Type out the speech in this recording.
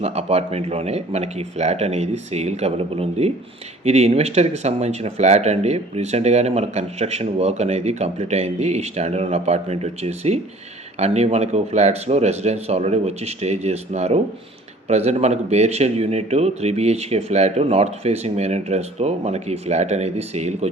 అపార్ట్మెంట్లోనే మనకి ఫ్లాట్ అనేది సేల్కి అవైలబుల్ ఉంది. ఇది ఇన్వెస్టర్కి సంబంధించిన ఫ్లాట్ అండి. రీసెంట్గానే మన కన్స్ట్రక్షన్ వర్క్ అనేది కంప్లీట్ అయింది. ఈ స్టాండర్డ్ అపార్ట్మెంట్ వచ్చేసి అన్ని మనకు ఫ్లాట్స్లో రెసిడెన్స్ ఆల్రెడీ వచ్చి స్టే చేస్తున్నారు. ప్రజెంట్ మనకు bare shell unit, 3 BHK flat, north facing main ఎంట్రన్స్తో మనకి ఈ ఫ్లాట్ అనేది సేల్కి.